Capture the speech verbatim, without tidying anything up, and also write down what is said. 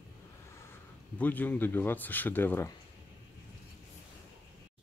Будем добиваться шедевра.